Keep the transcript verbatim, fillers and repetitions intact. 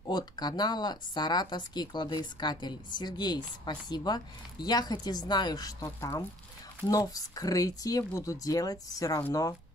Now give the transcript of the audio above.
От канала «Саратовский кладоискатель». Сергей, спасибо. Я хоть и знаю, что там, но вскрытие буду делать все равно.